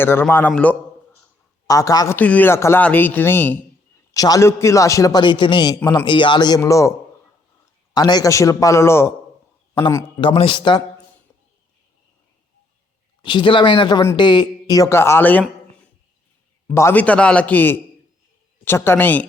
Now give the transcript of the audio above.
నిర్మాణంలో ఆ కాకతీయుల కళారీతిని, చాళుక్యుల శిల్పరీతిని మనం ఈ ఆలయంలో అనేక శిల్పాలలో మనం గమనిస్తాం. శిథిలమైనటువంటి ఈ యొక్క ఆలయం భావితరాలకి చక్కని.